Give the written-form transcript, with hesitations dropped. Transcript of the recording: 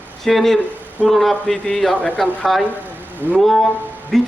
Siyenir purona priti ekkan thai, nuo bhiti